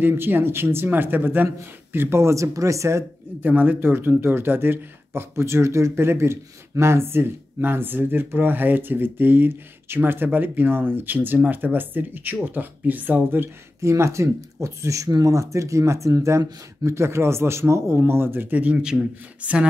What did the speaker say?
Deyim ki, yəni ikinci mərtəbədən bir balaca, bura isə deməli 4-ün 4-ədir. Bax bu cürdür. Belə bir mənzildir. Bura həyət evi deyil. İki mərtəbəli binanın ikinci mərtəbəsidir. İki otaq, bir zaldır. Qiymətin 33 min manatdır. Qiymətində mütləq razılaşma olmalıdır. Dediyim kimi sənəd.